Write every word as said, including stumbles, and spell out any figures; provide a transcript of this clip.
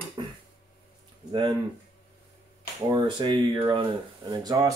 Then, or say you're on a, an exhaust.